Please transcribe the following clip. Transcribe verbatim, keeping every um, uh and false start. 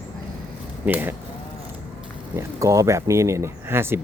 นี่ฮะ เนี่ยกอแบบนี้เนี่ยเนี่ยห้าสิบ